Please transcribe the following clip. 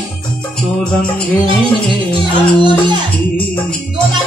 तो रंगे मूर्ति।